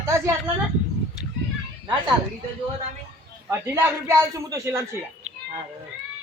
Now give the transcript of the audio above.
છે આટલા ના ચાલે. તો જુઓ તમે. 2.5 લાખ રૂપિયા આલશું હું તો શીલામ શીલા. હા.